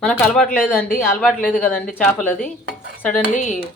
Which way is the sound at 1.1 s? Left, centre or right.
Centre.